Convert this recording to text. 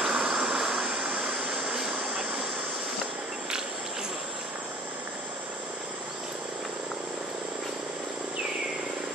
(no speech)